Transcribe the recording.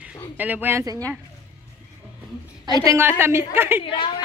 Ya les voy a enseñar. Ahí tengo hasta mis calles.